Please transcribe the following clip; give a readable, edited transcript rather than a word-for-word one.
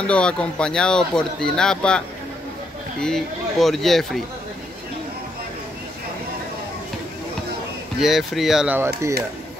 Acompañado por Tinapa y por Jeffrey. Jeffrey a la batida.